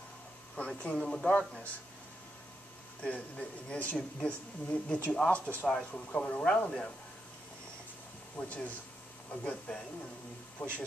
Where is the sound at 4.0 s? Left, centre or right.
Centre.